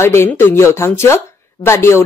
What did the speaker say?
Đến từ nhiều tháng trước và điều.